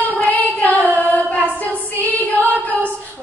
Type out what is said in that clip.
Wake up, I still see your ghost.